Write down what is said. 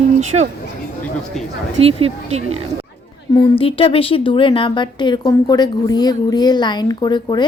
300, 350। মন্দিরটা বেশি দূরে না, বাট এরকম করে ঘুরিয়ে ঘুরিয়ে লাইন করে করে।